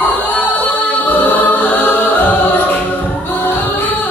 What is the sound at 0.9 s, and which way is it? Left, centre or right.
Choir, left.